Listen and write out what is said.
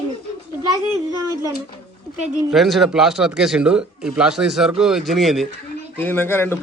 Friends, ఇక్కడ plaster అతికేసిండు. ఈ plaster తీసే వరకు జినిగింది. తినినాక రెండు.